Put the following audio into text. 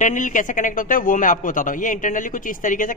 Internally कैसे connect होते हैं वो मैं आपको बताता हूँ। ये इंटरनली कुछ इस तरीके से।